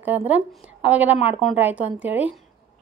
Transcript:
ಅಂದ್ರೆ ಅವಾಗೆಲ್ಲ ಮಾಡ್ಕೊಂಡ್ರಾಯ್ತು ಅಂಥೇಳಿ.